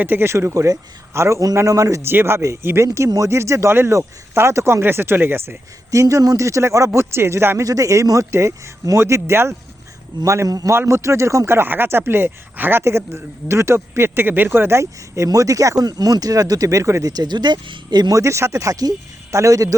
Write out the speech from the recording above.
থেকে শুরু করে আরও অন্যান্য মানুষ যেভাবে, ইভেন কি মোদির যে দলের লোক তারা তো কংগ্রেসে চলে গেছে, তিনজন মন্ত্রী চলে, ওরা বুঝছে যদি আমি যদি এই মুহূর্তে মোদির দেয়াল মানে মলমূত্র যেরকম কারো হাগা চাপলে হাগা থেকে দ্রুত পেট থেকে বের করে দেয়, এই মোদিকে এখন মন্ত্রীরা দ্রুত বের করে দিচ্ছে। যদি এই মোদির সাথে থাকি তাহলে ওই যে।